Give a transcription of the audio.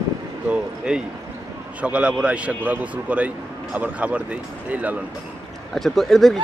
তো এই সকালে আবার আইসা ঘোড়া গোসল করাই, আবার খাবার দেই, এই লালন পালন। আচ্ছা, তো এদের কি